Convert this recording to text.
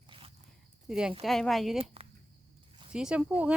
สีแดงใจไว้อยู่ดิ สีชมพูง